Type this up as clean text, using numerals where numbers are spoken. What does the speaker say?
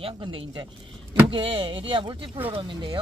근데 이제 요게 에리아 multiflorum인데요.